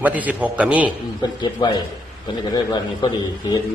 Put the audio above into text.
วันที่ 16 ก็มี เพิ่นเก็บไว้ เพิ่นก็เลยว่านี่พอดีสิเฮ็ด